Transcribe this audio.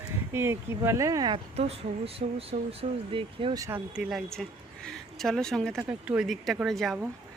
ইয়ে কি বলে, এত সবুজ সবুজ সবুজ সবুজ দেখেও শান্তি লাগছে। চলো সঙ্গে থাকো, একটু ওই দিকটা করে যাব।